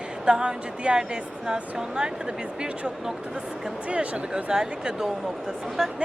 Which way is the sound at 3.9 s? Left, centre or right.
Right.